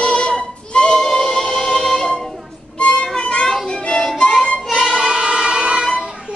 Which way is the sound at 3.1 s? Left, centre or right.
Left.